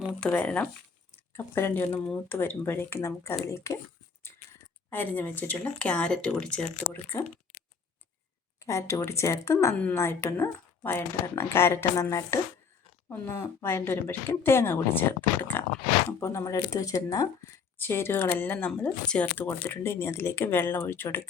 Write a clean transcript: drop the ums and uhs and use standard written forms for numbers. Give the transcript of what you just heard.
മൂത്ത് വരണം. കപ്പലണ്ടി ഒന്ന് മൂത്ത് വരുമ്പോഴേക്കും നമുക്കതിലേക്ക് അരിഞ്ഞു വെച്ചിട്ടുള്ള ക്യാരറ്റ് കൂടി ചേർത്ത് കൊടുക്കുക. ക്യാരറ്റ് കൂടി ചേർത്ത് നന്നായിട്ടൊന്ന് വഴണ്ട് വരണം. ക്യാരറ്റ് നന്നായിട്ട് ഒന്ന് വഴണ്ട് വരുമ്പോഴേക്കും തേങ്ങ കൂടി ചേർത്ത് കൊടുക്കാം. അപ്പോൾ നമ്മളെടുത്ത് വെച്ചിരുന്ന ചേരുവകളെല്ലാം നമ്മൾ ചേർത്ത് കൊടുത്തിട്ടുണ്ട്. ഇനി അതിലേക്ക് വെള്ളം ഒഴിച്ചു കൊടുക്കുക.